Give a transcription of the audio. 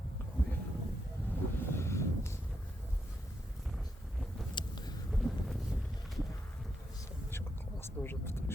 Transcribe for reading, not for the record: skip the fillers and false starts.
Сонечко класно вже.